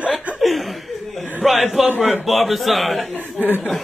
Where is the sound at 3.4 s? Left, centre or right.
Right.